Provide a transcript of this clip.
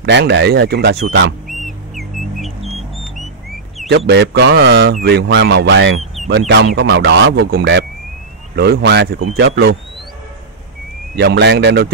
Đáng để chúng ta sưu tầm. Chớp biệp có viền hoa màu vàng, bên trong có màu đỏ vô cùng đẹp. Lưỡi hoa thì cũng chớp luôn. Dòng lan Dendrobium.